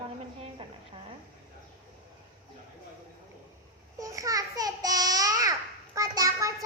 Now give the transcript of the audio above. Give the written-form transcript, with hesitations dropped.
รอให้มันแห้งก่อนนะคะ นี่ค่ะเสร็จแล้วก็แล้วก็